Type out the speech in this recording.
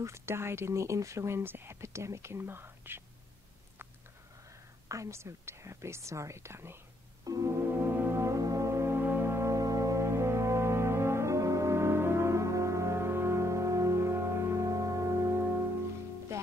Both died in the influenza epidemic in March. I'm so terribly sorry, Donnie.